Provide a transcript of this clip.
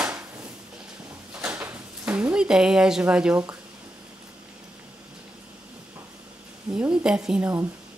Júj, de éhes vagyok. Júj, de finom.